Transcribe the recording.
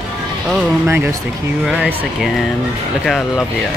Oh, mango sticky rice again. Look how lovely that